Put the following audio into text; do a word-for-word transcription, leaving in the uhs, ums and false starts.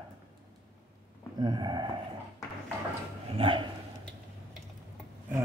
Hmm. Nah.